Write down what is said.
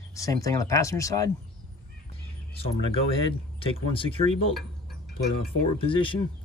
Same thing on the passenger side. So I'm gonna go ahead, take one security bolt, put it in the forward position.